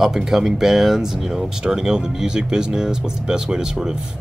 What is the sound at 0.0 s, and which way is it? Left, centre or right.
Speech, centre.